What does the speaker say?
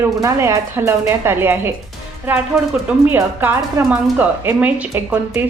रुग्णालयात हलवण्यात आले आहे. राठोड कुटुंबीय कार क्रमांक MH 29.